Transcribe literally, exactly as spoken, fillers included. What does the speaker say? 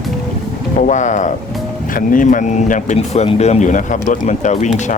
เพราะว่า คันนี้มันยังเป็นเฟืองเดิมอยู่นะครับ รถมันจะวิ่งช้า